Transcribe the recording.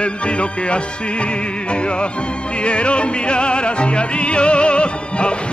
Entendí lo que hacía, quiero mirar hacia Dios.